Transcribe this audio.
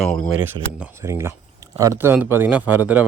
அப்படி மாதிரியே சொல்லியிருந்தோம். சரிங்களா? அடுத்து வந்து பார்த்திங்கன்னா ஃபர்தராக.